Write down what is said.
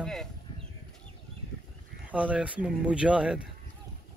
هذا اسمه مجاهد.